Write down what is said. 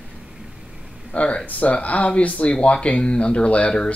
Alright, so obviously walking under ladders